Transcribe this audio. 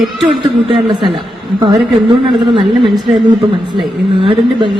ഏറ്റവും അടുത്ത കൂട്ടുകാരുള്ള സ്ഥലം. അപ്പൊ അവരൊക്കെ എന്തുകൊണ്ടാണ് ഇത്ര നല്ല മനുഷ്യരായിരുന്നു ഇപ്പൊ മനസ്സിലായി. ഈ നാടിന്റെ ഭംഗി.